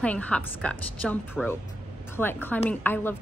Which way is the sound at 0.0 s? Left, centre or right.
Centre.